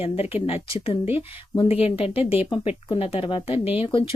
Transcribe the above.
అందరికీ నచ్చుతుంది. ముందుగా ఏంటంటే దీపం పెట్టుకున్న తర్వాత నేను కొంచెం